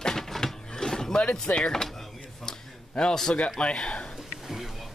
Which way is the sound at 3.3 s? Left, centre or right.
Left.